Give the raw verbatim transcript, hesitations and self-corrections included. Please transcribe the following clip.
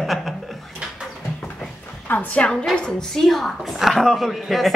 On Sounders and Seahawks. Okay.